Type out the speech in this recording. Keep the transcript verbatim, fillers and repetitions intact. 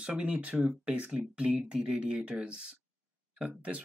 So we need to basically bleed the radiators. So this